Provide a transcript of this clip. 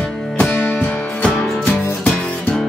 (no speech)